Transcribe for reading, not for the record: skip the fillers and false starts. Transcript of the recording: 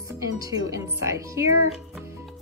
Into inside here.